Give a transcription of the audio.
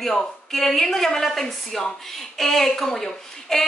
Queriendo llamar la atención, como yo.